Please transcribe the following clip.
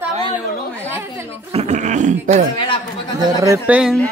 Espera. De repente.